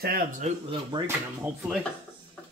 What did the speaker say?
Tabs out without breaking them, hopefully.